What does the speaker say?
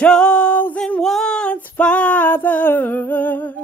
Chosen one's Father.